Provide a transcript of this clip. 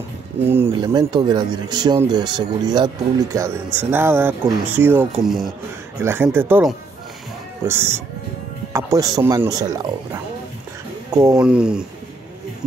Un elemento de la Dirección de Seguridad Pública de Ensenada, conocido como el Agente Toro, pues ha puesto manos a la obra. Con